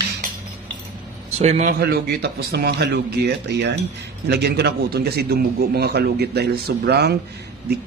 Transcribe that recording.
So yung mga kalugit, tapos na mga kalugit, ayan. Nilagyan ko ng kuton kasi dumugo mga kalugit dahil sobrang